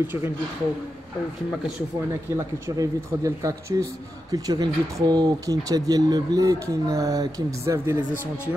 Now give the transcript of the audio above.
Culture in vitro كما كتشوفوا هنا كاين la culture in vitro ديال ال cactus، culture in vitro كاين حتى ديال le blé، كاين بزاف ديال les échantillons.